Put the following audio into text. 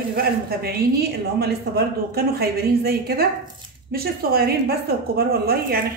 بقى المتابعيني اللي هم لسه برضو كانوا خايبانين زي كده، مش الصغيرين بس والكبار والله يعني.